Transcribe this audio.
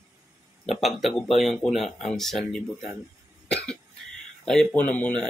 Napagtagumpayan ko na ang sanlibutan. Tayo po na muna.